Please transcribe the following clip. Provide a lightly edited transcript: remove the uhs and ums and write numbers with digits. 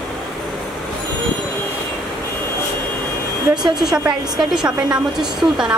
Viewers হচ্ছে শপের address কার্ডটি, শপের নাম হচ্ছে সুলতানা।